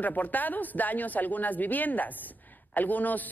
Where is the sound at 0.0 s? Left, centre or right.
Left.